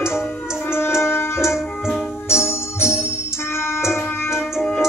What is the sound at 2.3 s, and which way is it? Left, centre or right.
Music, left.